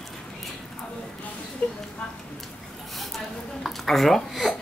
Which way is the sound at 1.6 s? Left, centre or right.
Left.